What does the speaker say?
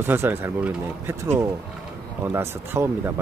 설사를 잘 모르겠네. 페트로나스 타워입니다.